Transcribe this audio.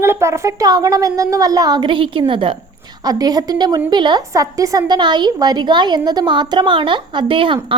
നിങ്ങൾ പെർഫെക്റ്റ് ആകണമെന്നൊന്നുമല്ല ആഗ്രഹിക്കുന്നത്. അദ്ദേഹത്തിന്റെ മുൻപിൽ സത്യസന്ധനായി വരിക എന്നത് മാത്രമാണ് അദ്ദേഹം.